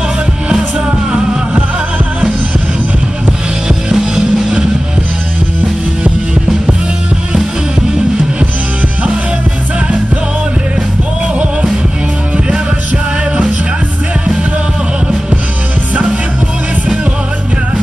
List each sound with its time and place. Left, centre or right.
3.6 s music: centre